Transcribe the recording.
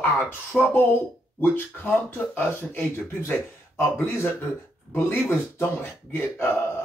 Our trouble which come to us in Asia. People say, believers don't get